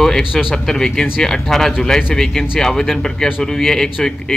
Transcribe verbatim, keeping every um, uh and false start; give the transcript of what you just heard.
एक सौ सत्तर वैकेंसी, अट्ठारह जुलाई से वैकेंसी आवेदन प्रक्रिया शुरू हुई है। एक सौ।